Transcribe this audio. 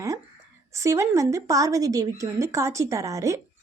சிவன் வந்து பார்வதி தேவிக்கு வந்து காட்சி தராரு.